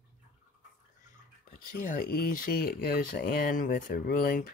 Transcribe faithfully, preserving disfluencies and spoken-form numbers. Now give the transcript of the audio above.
But see how easy it goes in with a ruling.